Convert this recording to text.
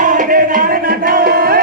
நானே நானே.